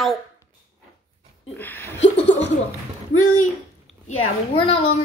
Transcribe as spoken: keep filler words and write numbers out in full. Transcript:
Really? Yeah, well, we're no longer.